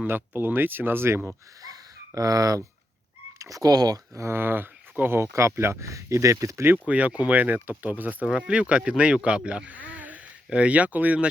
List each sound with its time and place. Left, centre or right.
0.1 s speech: right
1.6 s a sound: right
3.3 s speech: right
4.2 s speech: right
5.3 s speech: right
6.8 s speech: right
8.3 s speech: centre